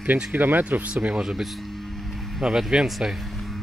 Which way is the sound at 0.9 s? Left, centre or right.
Right.